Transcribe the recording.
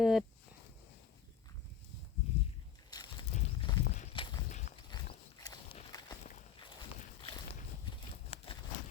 ด